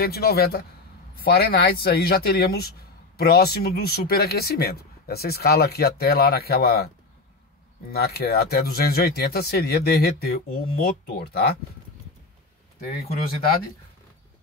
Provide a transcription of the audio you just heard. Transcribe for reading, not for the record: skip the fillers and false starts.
190 Fahrenheit, aí já teríamos próximo do superaquecimento. Essa escala aqui até lá até 280 seria derreter o motor, tá? Tem curiosidade?